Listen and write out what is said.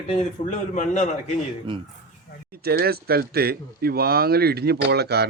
Full ഒരു മണ്ണാ നടക്കുകയും ചെയ്ത്. ചില സ്ഥലത്ത് ഈ വാങ്ങൽ ഇടിഞ്ഞു പോകാനുള്ള കാരണം.